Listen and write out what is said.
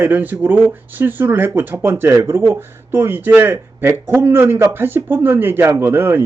이런 식으로 실수를 했고, 첫 번째. 그리고 또 이제 100홈런인가 80홈런 얘기한 거는